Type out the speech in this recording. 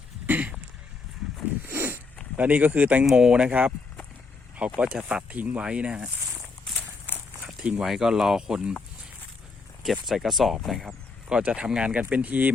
และนี่ก็คือแตงโมนะครับ เขาก็จะตัดทิ้งไว้นะฮะ ตัดทิ้งไว้ก็รอคน เก็บใส่กระสอบนะครับ ก็จะทำงานกันเป็นทีม